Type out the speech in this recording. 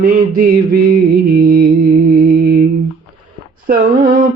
దివి.